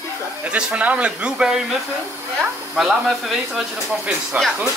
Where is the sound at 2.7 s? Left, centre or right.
Centre.